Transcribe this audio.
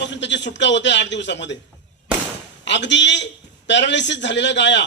त्याची सुटका होते 8 दिवसामध्ये. अगदी पॅरालिसिस झालेल्या गाया.